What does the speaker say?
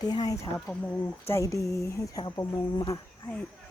ที่ให้ชาวประมงใจดีให้ชาวประมงมาให้